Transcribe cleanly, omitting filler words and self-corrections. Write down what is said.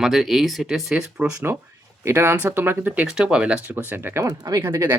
আমাদের এই সেটের শেষ প্রশ্ন, এটার আনসার তোমরা কিন্তু টেক্সটেও পাবে লাস্টের কোশ্চেনটা, কেমন? আমি এখান থেকে।